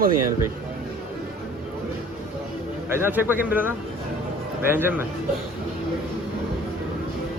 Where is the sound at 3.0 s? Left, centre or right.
Centre.